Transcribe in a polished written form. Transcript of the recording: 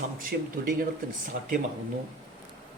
സംശയം ദൂരീകരണത്തിന് സാധ്യമാകുന്നു.